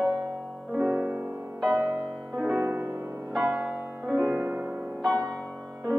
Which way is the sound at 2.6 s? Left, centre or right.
Right.